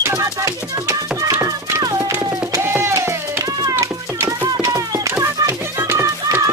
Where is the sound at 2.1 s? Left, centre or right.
Right.